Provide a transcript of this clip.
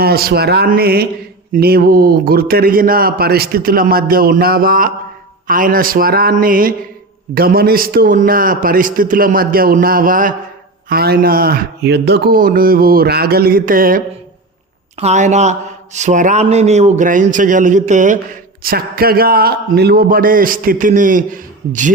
స్వరాన్ని నీవు గుర్తెరిగిన పరిస్థితుల మధ్య ఉన్నావా? ఆయన స్వరాన్ని గమనిస్తూ ఉన్న పరిస్థితుల మధ్య ఉన్నావా? ఆయన యొద్దకు నీవు రాగలిగితే, ఆయన స్వరాన్ని నీవు గ్రహించగలిగితే చక్కగా నిలువబడే స్థితిని.